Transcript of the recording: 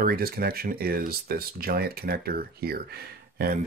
Battery disconnection is this giant connector here, and